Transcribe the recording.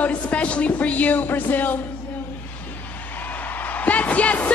Especially for you, Brazil. That's yes.